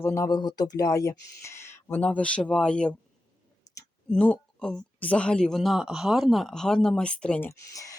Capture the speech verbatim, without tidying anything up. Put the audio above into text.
Вона виготовляє, вона вишиває. Ну, взагалі, вона гарна, гарна майстриня.